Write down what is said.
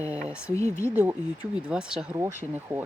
Свої відео, і YouTube від вас ще гроші не хоче.